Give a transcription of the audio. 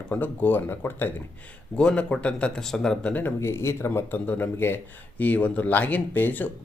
ಮಾಡಿಕೊಂಡು ಗೋವನ್ನು ಕೊಡ್ತಾಯಿದ್ದೀನಿ. ಗೋವನ್ನು ಕೊಟ್ಟಂಥ ಸಂದರ್ಭದಲ್ಲಿ ನಮಗೆ ಈ ಥರ ಮತ್ತೊಂದು ನಮಗೆ ಈ ಒಂದು ಲಾಗಿನ್ ಪೇಜು.